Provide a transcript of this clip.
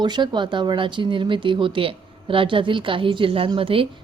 पोषक वातावरणाची निर्मिती होते. राज्यातील काही जिल्ह्यांमध्ये.